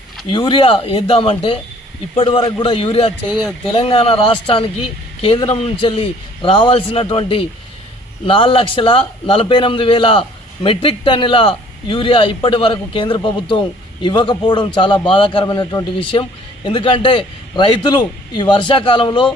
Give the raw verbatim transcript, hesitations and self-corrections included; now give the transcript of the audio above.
Urea వేద్దామంటే ఇప్పటి వరకు కూడా యూరియా చే తెలంగాణ రాష్ట్రానికి కేంద్రం నుంచి వెళ్ళి రావాల్సినటువంటి నాలుగు లక్షల నలభై ఎనిమిది వేల మెట్రిక్ టన్నుల యూరియా ఇప్పటి వరకు కేంద్ర ప్రభుత్వం ఇవ్వకపోవడం చాలా బాధాకరమైనటువంటి విషయం. ఎందుకంటే రైతులు ఈ వర్షాకాలంలో.